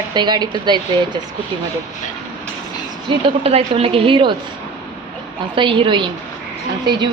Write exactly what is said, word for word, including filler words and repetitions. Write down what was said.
वाटतंय गाडीतच जायचं याच्या स्कूटीमध्ये. इथं कुठं जायचं म्हणलं की हिरोच आणि सई हिरोईन आणि सई.